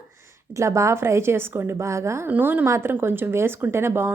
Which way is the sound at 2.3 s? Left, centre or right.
Right.